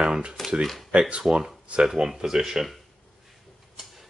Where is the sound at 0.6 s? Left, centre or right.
Centre.